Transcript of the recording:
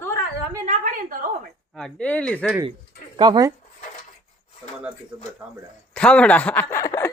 અમે ના પાડીએ ને તો રોવા. હા, ડેલી સર્વિસ કા ભાઈ? સમાનાર્થી શબ્દ ઠામડા. ઠામડા.